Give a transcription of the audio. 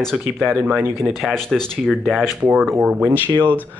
So keep that in mind. You can attach this to your dashboard or windshield.